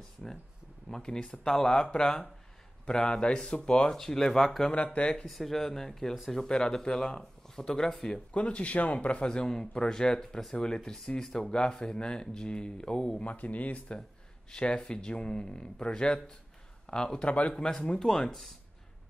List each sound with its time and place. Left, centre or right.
0.8 s speech: centre
3.9 s a man's voice: centre
4.6 s speech: left
5.2 s a man's voice: centre
8.1 s speech: left
9.3 s a man's voice: centre
11.5 s speech: left
13.2 s a man's voice: left; by 18.5 s centre